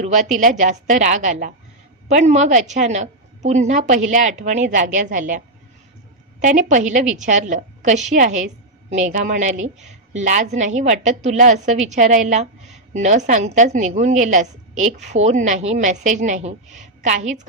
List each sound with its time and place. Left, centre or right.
0.0 s a woman's voice: right
6.4 s a woman's voice: right